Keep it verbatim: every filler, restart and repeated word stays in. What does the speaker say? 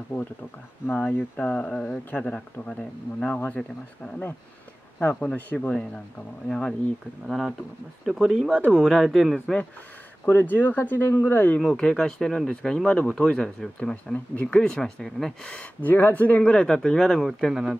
フォードとか、まあ、ああいったキャデラックとかでもう名を馳せてますからね。だからこのシボレーなんかもやはりいい車だなと思います。で、これ今でも売られてるんですね。これじゅうはちねんぐらいもう経過してるんですが、今でもトイザらスで売ってましたね。びっくりしましたけどね。じゅうはちねんぐらい経って今でも売ってんだな。